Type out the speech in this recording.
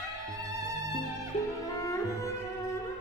(no speech)